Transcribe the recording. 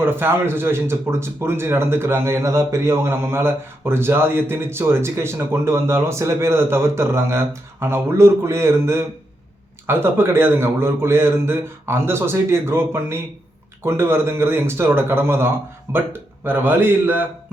Family சுச்சுவேஷன்ஸை புரிஞ்சு நடந்துக்கிறாங்க. என்னதான் பெரியவங்க நம்ம மேலே ஒரு ஜாதியை திணிச்சு ஒரு எஜுகேஷனை கொண்டு வந்தாலும் சில பேர் அதை தவிர்த்துடுறாங்க. ஆனால் உள்ளூருக்குள்ளேயே இருந்து, அது தப்பு கிடையாதுங்க, உள்ளூருக்குள்ளேயே இருந்து அந்த சொசைட்டியை க்ரோ பண்ணி கொண்டு வரதுங்கிறது யங்ஸ்டரோட கடமை தான். பட் வேறு வழி இல்லை.